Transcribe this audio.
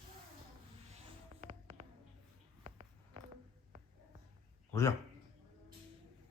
Hocam.